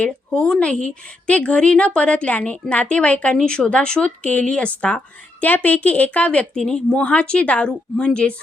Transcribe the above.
होऊनही ते घरी न परतल्याने नातेवाईकांनी शोधाशोध केली असता त्यापैकी एका व्यक्तीने मोहाची दारू म्हणजेच.